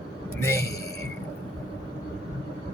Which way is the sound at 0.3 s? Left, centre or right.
Centre.